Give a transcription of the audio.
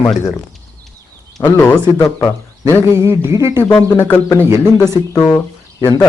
ಮಾಡಿದರು. ಅಲ್ಲೋ ಸಿದ್ದಪ್ಪ, ನಿನಗೆ ಈ DDT ಬಾಂಬಿನ ಕಲ್ಪನೆ ಎಲ್ಲಿಂದ ಸಿಕ್ತೋ ಎಂದ.